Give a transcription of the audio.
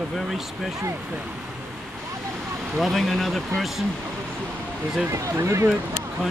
A very special thing. Loving another person is a deliberate,